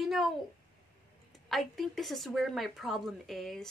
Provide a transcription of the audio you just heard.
You know, I think this is where my problem is.